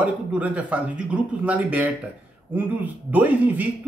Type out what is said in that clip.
Durante a fase de grupos na Liberta, um dos dois invictos.